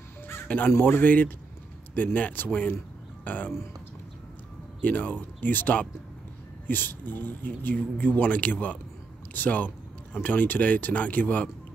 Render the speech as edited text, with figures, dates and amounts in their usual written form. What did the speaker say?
and unmotivated, then that's when you stop, you want to give up. So I'm telling you today to not give up.